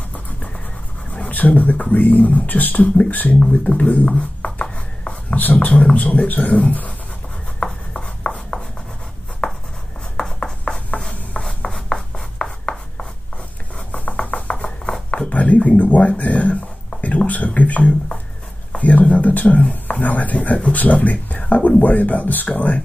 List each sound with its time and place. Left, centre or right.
1.1 s speech: left
3.3 s writing: left
5.4 s speech: left
7.6 s writing: left
10.1 s a sound: centre
11.4 s rub: centre
13.9 s a sound: left
15.3 s a sound: left
20.7 s speech: left